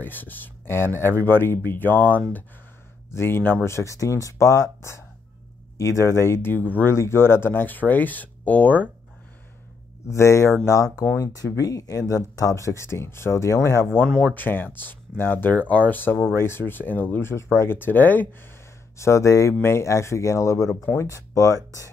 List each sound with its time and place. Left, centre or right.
0.0 s speech: left
3.6 s speech: left
10.0 s speech: left
11.1 s speech: left
14.2 s speech: left
18.9 s speech: left